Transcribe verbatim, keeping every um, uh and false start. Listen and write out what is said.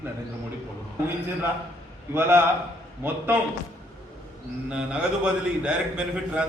నరేంద్ర మోడీ ప్రభుత్వం. ఊహించిండ్రా? ఇవాళ మొత్తం న- నగదు బదిలీ, డైరెక్ట్ బెనిఫిట్.